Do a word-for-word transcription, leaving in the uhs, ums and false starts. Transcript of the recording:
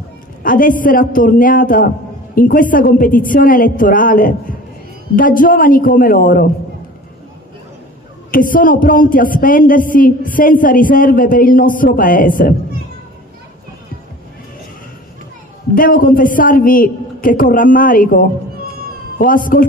Ad essere attorniata in questa competizione elettorale da giovani come loro, che sono pronti a spendersi senza riserve per il nostro paese. Devo confessarvi che con rammarico ho ascoltato